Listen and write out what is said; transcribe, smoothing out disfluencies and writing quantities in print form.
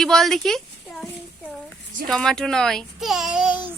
কি বল দেখি? টমেটো নয়।